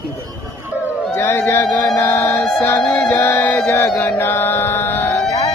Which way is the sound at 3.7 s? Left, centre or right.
Left.